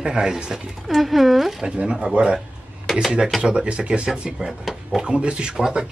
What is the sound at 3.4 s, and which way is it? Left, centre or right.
Speech, right.